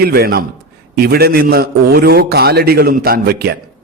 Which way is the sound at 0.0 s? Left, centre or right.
Right.